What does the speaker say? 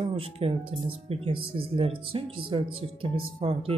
Hoş geldiniz. Bugün sizler için güzel çiftimiz Fahriye.